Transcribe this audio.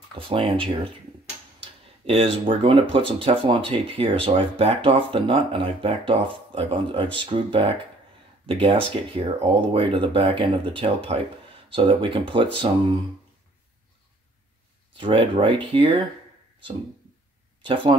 the flange here, is we're going to put some Teflon tape here. So I've backed off the nut and I've backed off, I've screwed back the gasket here all the way to the back end of the tailpipe so that we can put some thread right here, some Teflon.